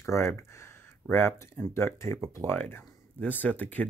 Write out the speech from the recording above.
Described, wrapped and duct tape applied. This set the kid.